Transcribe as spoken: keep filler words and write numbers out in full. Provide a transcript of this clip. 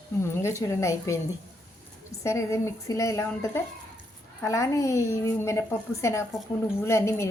ఇంకా చూడండి అయిపోయింది. చూసారా, ఇదే మిక్సీలో ఎలా ఉంటుందో. అలానే ఇవి మినపప్పు, శనగపప్పు, నువ్వులు అన్నీ.